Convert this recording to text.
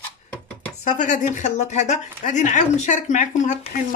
صافي غادي نخلط هذا، غادي نعاود نشارك معكم هاد الطحين.